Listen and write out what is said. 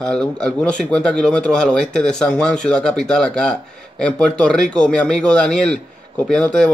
algunos 50 kilómetros al oeste de San Juan, ciudad capital acá en Puerto Rico. Mi amigo Daniel, copiándote de